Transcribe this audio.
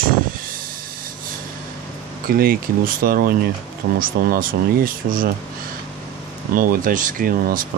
Клейкий двусторонний, потому что у нас он есть уже. Новый тачскрин у нас.